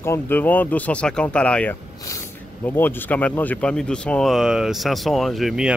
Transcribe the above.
Devant, 250 à l'arrière. Bon, jusqu'à maintenant, j'ai pas mis 200, 500, hein, j'ai mis un